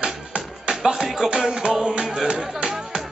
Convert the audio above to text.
Wacht ik op een wonder.